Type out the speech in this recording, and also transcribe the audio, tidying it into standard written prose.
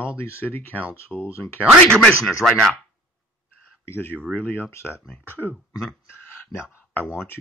All these city councils and county commissioners right now, because you've really upset me. Now, I want you.